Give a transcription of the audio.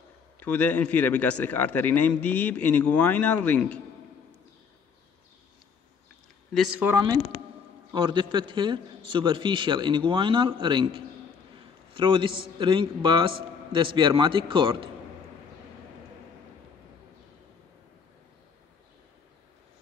To the inferior epigastric artery named deep inguinal ring. This foramen or defect here, superficial inguinal ring. Through this ring pass the spermatic cord.